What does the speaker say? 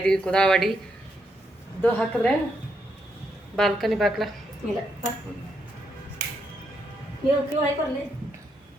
ಇದೀವಿ ಕುದಾವಾಡಿ. ಇದು ಹಾಕಿದ್ರೆ ಬಾಲ್ಕನಿ ಬಾಕ್ಲ. ಇಲ್ಲ, ನೀವು ಕ್ಯೂ ಹಾಕೊರ್ಲಿ.